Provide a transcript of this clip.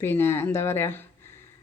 പിന്നെ എന്താ പറയുക.